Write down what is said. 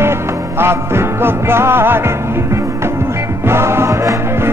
I think of God and you.